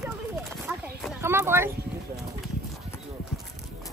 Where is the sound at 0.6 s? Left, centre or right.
Centre.